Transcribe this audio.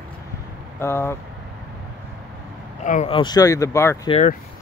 I'll show you the bark here.